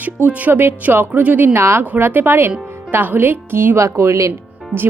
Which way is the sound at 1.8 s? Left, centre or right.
Right.